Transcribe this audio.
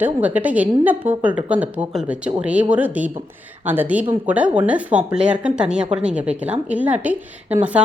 உங்ககிட்ட என்ன பூக்கள் இருக்கோ அந்த பூக்கள் வச்சு ஒரே ஒரு தீபம், அந்த தீபம் கூட ஒன்று பிள்ளையாருக்குன்னு தனியாக கூட நீங்கள் வைக்கலாம். இல்லாட்டி நம்ம.